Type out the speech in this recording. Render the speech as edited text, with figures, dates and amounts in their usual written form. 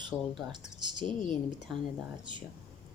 Soldu artık çiçeği. Yeni bir tane daha açıyor.